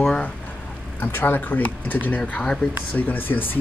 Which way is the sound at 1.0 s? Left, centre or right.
Left.